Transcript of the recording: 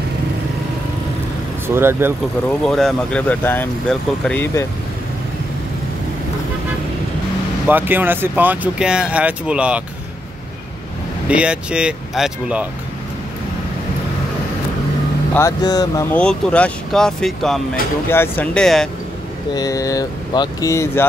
सूरज बिल्कुल गरूब हो रहा है, मगरिब का टाइम बिल्कुल करीब है। बाकी हुण असी पहुंच चुके हैं H block, DHA H block. अज मामूल तो रश काफ़ी कम है क्योंकि अज संडे है ते बाकी।